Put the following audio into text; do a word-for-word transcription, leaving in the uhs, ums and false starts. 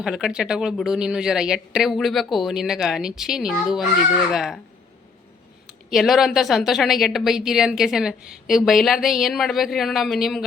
ಹಲ್ಕಟ್ ಚಟಗಳು ಬಿಡು ನೀನು ಜರ. ಎಟ್ರೆ ಉಗುಳ್ಬೇಕು ನಿನಗ ನಿಚ್ಚಿ ನಿಂದು ಒಂದು ಇದು ಅದ. ಎಲ್ಲರೂ ಅಂತ ಸಂತೋಷಣ್ಣ ಎಟ್ಟು ಬೈತೀರಿ ಅಂತ ಕೇಸೇನ. ಈಗ ಬೈಲಾರ್ದೆ ಏನು ಮಾಡ್ಬೇಕ್ರಿ ಅಣ್ಣ? ನಿಮ್ಮ.